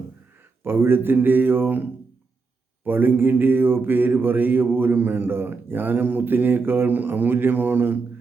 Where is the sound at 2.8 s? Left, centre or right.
Right.